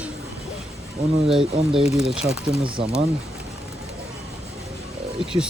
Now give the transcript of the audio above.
Onu da 7 ile çarptığımız zaman 200.